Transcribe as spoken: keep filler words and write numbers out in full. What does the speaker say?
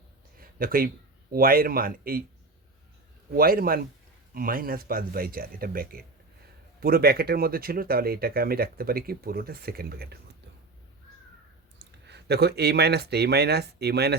দেখো, এই ওয়াইয়ের মান, এই ওয়াইয়ের মান মাইনাস পাঁচ বাই চার, এটা ব্র্যাকেট, পুরো ব্র্যাকেটের মধ্যে ছিল, তাহলে এটাকে আমি রাখতে পারি কি? পুরোটা সেকেন্ড ব্র্যাকেটের মধ্যে। দেখো, এই মাইনাসটা এই মাইনাস, এই মাইনাস।